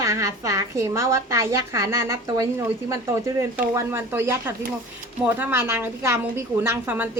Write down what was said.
Chasahassā hemavatā, yakkhā nānattavaṇṇino, iddhimanto jutimanto, vaṇṇavanto yasassino, modamānā abhikkāmuṃ, bhikkhūnaṃ samitiṃ